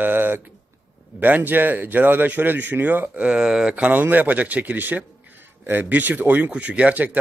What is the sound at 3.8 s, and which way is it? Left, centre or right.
A man's voice, right.